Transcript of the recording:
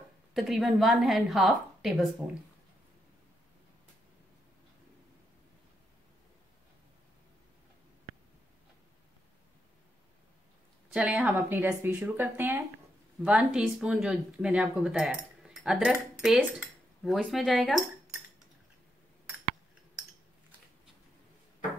तकरीबन 1.5 टेबलस्पून। चलें हम अपनी रेसिपी शुरू करते हैं। 1 टीस्पून जो मैंने आपको बताया अदरक पेस्ट वो इसमें जाएगा।